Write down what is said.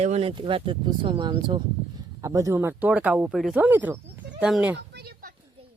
એવું નથી વાત જ પૂછોમાં. આમ જો, આ બધું અમારે તોડકાવવું પડ્યું છે હો મિત્રો તમને.